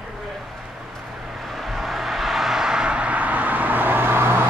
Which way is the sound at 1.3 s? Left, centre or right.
Centre.